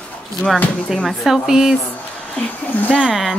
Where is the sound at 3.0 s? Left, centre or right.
Centre.